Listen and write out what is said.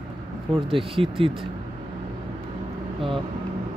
For the heated.